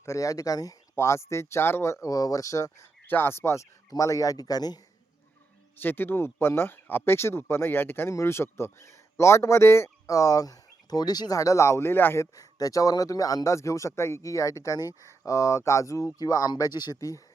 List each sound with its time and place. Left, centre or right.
0.0 s speech: left
0.9 s speech: left
2.0 s speech: left
3.1 s speech: left
5.8 s a man's voice: left
11.3 s speech: left
12.2 s speech: left
16.1 s speech: left